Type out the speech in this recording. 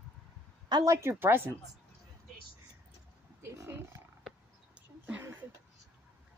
I like your presence.